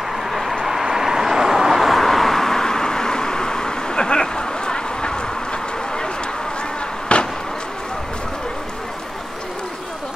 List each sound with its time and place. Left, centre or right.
0.2 s vehicle: centre
2.0 s vehicle: centre; by 6.0 s left
7.1 s a sound: left